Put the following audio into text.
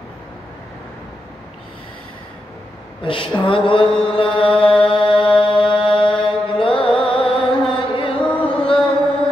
أشهد أن لا إله إلا.